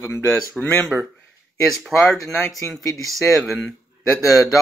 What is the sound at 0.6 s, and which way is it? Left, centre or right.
Speech, centre.